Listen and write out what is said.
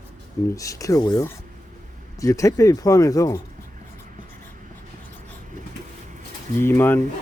10kg고요. 이게 택배비 포함해서 2만.